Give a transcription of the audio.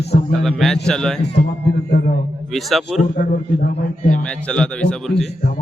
आता मॅच चालू आहे. समाप्तीनंतर विसापूर. स्कोर कार्डवरती धावा आहेत. मॅच चालू आहे आता विसापूरची. धावा.